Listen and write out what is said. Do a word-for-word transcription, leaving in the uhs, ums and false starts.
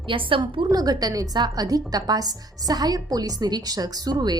या संपूर्ण घटनेचा अधिक तपास सहाय्यक पोलीस निरीक्षक सुर्वे.